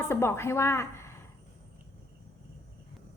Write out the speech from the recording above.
จะบอกให้ว่า